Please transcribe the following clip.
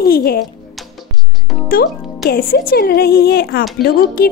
ही है। तो कैसे चल रही है आप लोगों की?